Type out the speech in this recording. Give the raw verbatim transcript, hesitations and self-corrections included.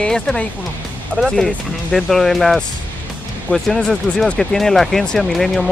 Este vehículo. Adelante, sí, Luis. Dentro de las cuestiones exclusivas que tiene la agencia Milenio.